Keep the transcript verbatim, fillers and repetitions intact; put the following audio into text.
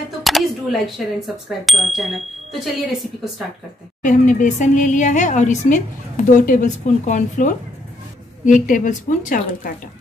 तो please do like, share and subscribe to our channel. तो चलिए रेसिपी को स्टार्ट करते हैं। हमने बेसन ले लिया है और इसमें दो टेबलस्पून कॉर्नफ्लोर, एक टेबलस्पून चावल का आटा।